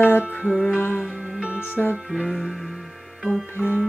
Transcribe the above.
The cross of grief or pain.